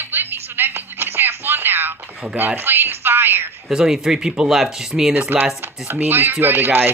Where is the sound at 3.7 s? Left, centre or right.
Centre.